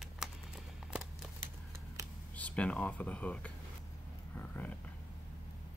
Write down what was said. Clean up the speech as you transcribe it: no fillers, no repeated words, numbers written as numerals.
Spin off of the hook. All right.